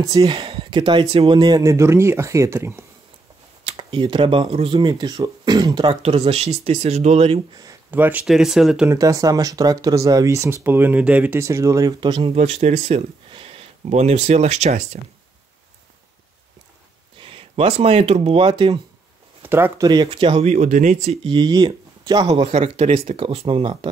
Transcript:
Ці китайці, вони не дурні, а хитрі. І треба розуміти, що трактор за 6 тисяч доларів 24 сили, то не те саме, що трактор за 8,5-9 тисяч доларів теж на 24 сили. Бо не в силах щастя. Вас має турбувати в тракторі, як в тяговій одиниці, її тягова характеристика основна. Так?